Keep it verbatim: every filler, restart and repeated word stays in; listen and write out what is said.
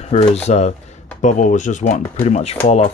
Or his uh, bubble was just wanting to pretty much fall off.